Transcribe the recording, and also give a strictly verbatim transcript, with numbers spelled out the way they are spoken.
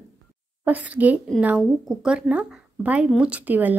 ಫಸ್ಟ್ಗೆ ನಾವು ಕುಕ್ಕರ್ನ ಬಾಯಿ ಮುಚ್ತೀವಲ್ಲ.